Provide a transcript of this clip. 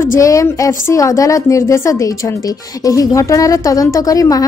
JMFC ଅଦାଲତ ନିର୍ଦ୍ଦେଶ ଦେଇଛନ୍ତି। ଏହି ଘଟଣାର ତଦନ୍ତ କରି।